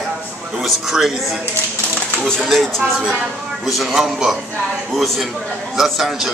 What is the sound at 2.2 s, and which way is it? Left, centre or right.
Speech, centre.